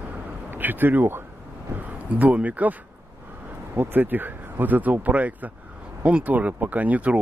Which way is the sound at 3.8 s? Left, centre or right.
Right.